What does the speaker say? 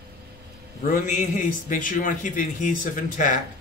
Ruin the adhesive. Make sure you want to keep the adhesive intact.